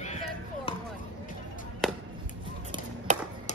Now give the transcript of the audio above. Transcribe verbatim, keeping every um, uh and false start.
Ten four one.